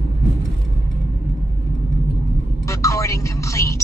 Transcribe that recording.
Recording complete.